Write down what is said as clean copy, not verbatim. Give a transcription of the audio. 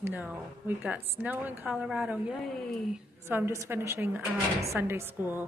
Snow. We've got snow in Colorado. Yay! So I'm just finishing Sunday school.